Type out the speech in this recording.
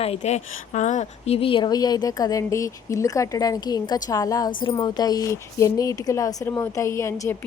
అయితే ఇవి 25 కదండి, ఇల్లు కట్టడానికి ఇంకా చాలా అవసరం అవుతాయి, ఎన్ని ఇటుకలు అవసరం అవుతాయి అని చెప్పి.